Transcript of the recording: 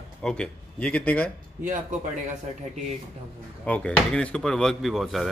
Okay, ये कितने का है? ये आपको पड़ेगा सर 38,000 का। ओके, लेकिन इसके ऊपर वर्क भी बहुत ज़्यादा।